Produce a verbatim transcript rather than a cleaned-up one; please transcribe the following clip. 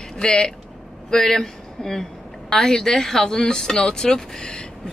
Ve böyle hmm, sahilde havlunun üstüne oturup.